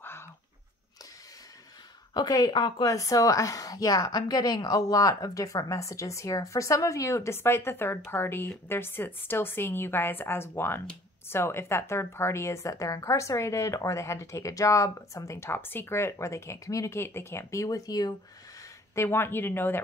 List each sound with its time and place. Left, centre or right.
2.2 s speech: left
2.9 s a woman's voice: left
7.3 s a woman's voice: left
15.5 s speech: left
17.0 s a woman's voice: left
18.9 s a woman's voice: left